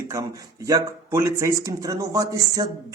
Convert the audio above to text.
Як поліцейським тренуватися.